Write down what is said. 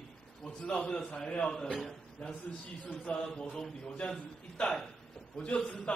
我知道这个材料的杨氏系数，知道它泊松比，我这样子一带，我就知道。